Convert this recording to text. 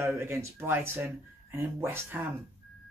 Against Brighton, and then West Ham.